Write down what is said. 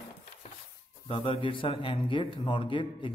The other gates are AND gate, NOR gate,